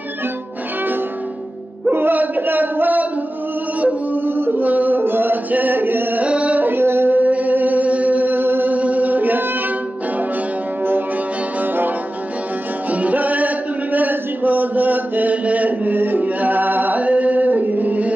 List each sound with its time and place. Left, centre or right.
1.9 s music: right
6.2 s music: right
6.7 s music: right
7.2 s music: right
8.7 s chant: right
11.6 s music: right
12.9 s music: right
13.9 s a sound: right